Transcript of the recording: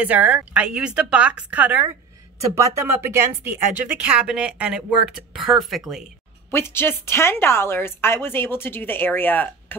I used a box cutter to butt them up against the edge of the cabinet, and it worked perfectly. With just $10, I was able to do the area.